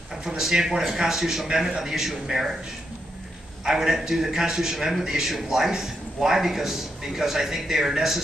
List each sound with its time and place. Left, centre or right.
0.4 s a man's voice: centre
3.6 s a man's voice: centre